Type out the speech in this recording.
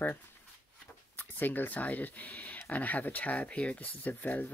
Single-sided, and I have a tab here. This is a velvet.